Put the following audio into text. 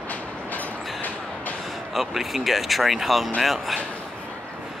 Hopefully can get a train home now.